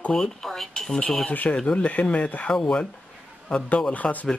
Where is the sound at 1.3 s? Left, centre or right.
Left.